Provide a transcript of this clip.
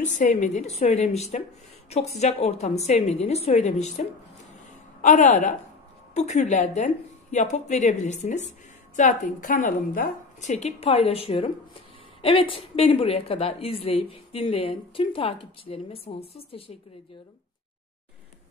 Sevmediğini söylemiştim. Çok sıcak ortamı sevmediğini söylemiştim. Ara ara bu kürlerden yapıp verebilirsiniz. Zaten kanalımda çekip paylaşıyorum. Evet, beni buraya kadar izleyip dinleyen tüm takipçilerime sonsuz teşekkür ediyorum.